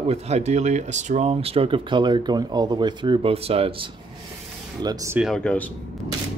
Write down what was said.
With ideally a strong stroke of color going all the way through both sides. Let's see how it goes.